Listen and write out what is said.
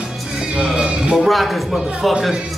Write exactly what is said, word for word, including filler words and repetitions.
Uh, Maracas, motherfucker.